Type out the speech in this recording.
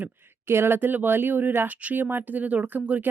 കേരളത്തിൽ വലിയൊരു രാഷ്ട്രീയ മാറ്റത്തിന് തുടക്കം കുറിക്കാൻ.